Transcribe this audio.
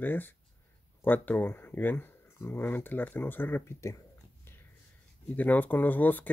3, 4. Y ven, nuevamente el arte no se repite. Y tenemos con los bosques.